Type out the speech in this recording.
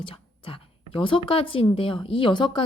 자, 6가지인데요. 이 6가지.